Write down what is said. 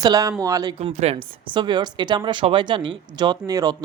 আসসালামু আলাইকুম friends. So viewers, এটা আমরা সবাই জানি, যত্নে রত্ন।